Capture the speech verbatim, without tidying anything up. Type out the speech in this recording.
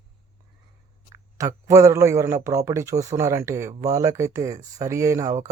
తక్కువ ధరలో ఎవరైనా ప్రాపర్టీ చూస్తున్నారంటే వాళ్ళకైతే సరి అయిన అవకాశం.